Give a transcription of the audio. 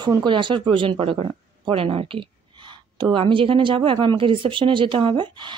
Phone করে আসার প্রয়োজন পড়ে না আর কি। তো আমি যেখানে যাব এখন আমাকে রিসেপশনে যেতে হবে।